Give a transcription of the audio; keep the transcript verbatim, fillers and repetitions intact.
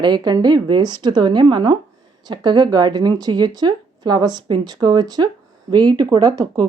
పడేయకండి. వేస్ట్తోనే మనం చక్కగా గార్డెనింగ్ చేయొచ్చు, ఫ్లవర్స్ పెంచుకోవచ్చు, వెయిట్ కూడా తక్కువ.